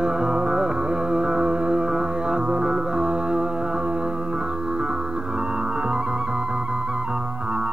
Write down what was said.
የሐዘን እንባ።